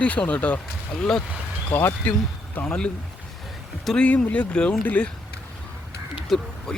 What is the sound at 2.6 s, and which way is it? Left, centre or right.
Speech, centre.